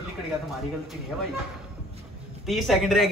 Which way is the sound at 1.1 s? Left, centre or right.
Centre.